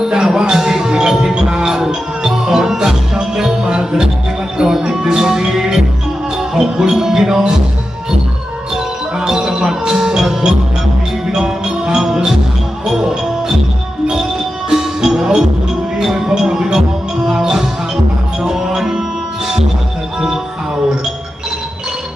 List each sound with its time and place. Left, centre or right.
0.0 s music: centre
8.7 s music: right
14.7 s music: centre